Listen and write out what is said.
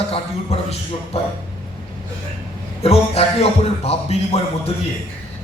কাটিয়ে উঠবার আমি সুযোগ পাই এবং একে অপরের ভাব বিনিময়ের মধ্যে দিয়ে।